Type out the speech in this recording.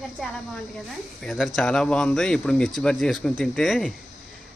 చాలా బాగుంది కదా. వెదర్ చాలా బాగుంది. ఇప్పుడు మిర్చి బజ్జీ చేసుకుని తింటే.